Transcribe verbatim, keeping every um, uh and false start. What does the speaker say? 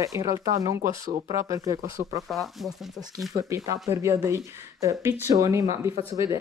In realtà non qua sopra, perché qua sopra fa abbastanza schifo e pietà per via dei eh, piccioni, ma vi faccio vedere.